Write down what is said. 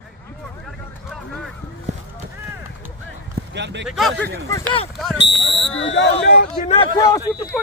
Gotta make a touchdown. First down. Here we go. No, did not cross with the foot.